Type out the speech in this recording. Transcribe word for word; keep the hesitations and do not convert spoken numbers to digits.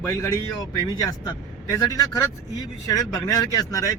बैलगाडी अ, प्रेमी जे असतात त्यासाठी ना खरंच ही शर्यत बघण्यासारखी असणार आहे.